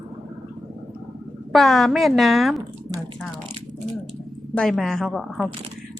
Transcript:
ป๋าแม่น้ำนะเจ้า ได้มาเฮาก็